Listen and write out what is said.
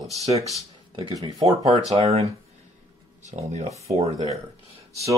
Of 6. That gives me 4 parts iron. So I'll need a 4 there. So